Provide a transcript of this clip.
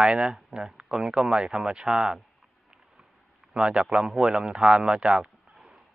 นะมันก็มาจากธรรมชาติ มาจากลำห้วยลำธารมาจาก